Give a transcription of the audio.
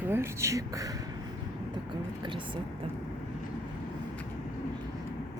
Скверчик. Така от красота.